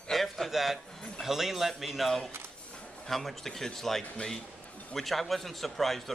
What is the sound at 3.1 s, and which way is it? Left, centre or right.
Speech, centre.